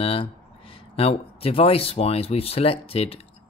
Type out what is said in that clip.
There. Now, device-wise, we've selected